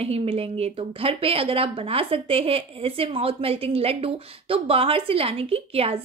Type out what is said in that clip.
नहीं मिलेंगे। तो घर पे अगर आप बना सकते हैं ऐसे माउथ मेल्टिंग लड्डू तो बाहर से लाने की क्या।